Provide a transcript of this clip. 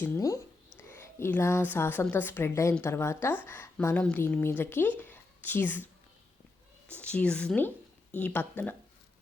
ఇలా సాస్ అంతా స్ప్రెడ్ అయిన తర్వాత మనం దీని మీదకి చీజ్ని ఈ పక్కన.